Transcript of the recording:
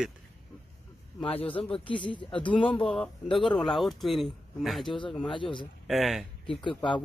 Majosa mbo Kisii, aduma mbo ndogoro la or training. Majosa, majosa. Kipke kwa.